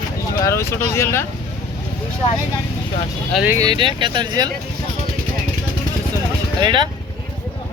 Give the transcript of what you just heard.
আর ওই ছোটো জিএলটা? 280। আর এইটা কেতার জিএল? 240। আর এটা?